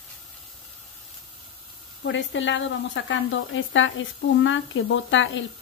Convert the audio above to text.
Por este lado vamos sacando esta espuma que bota el